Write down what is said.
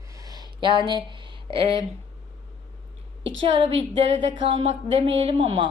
Yani iki ara bir derede kalmak demeyelim ama.